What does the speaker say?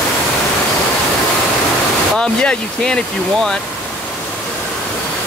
Yeah, you can if you want.